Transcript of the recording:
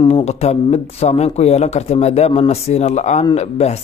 Muuqataa mid saameyn ku yeelan karta maadaama nasiino la-aan baahsan.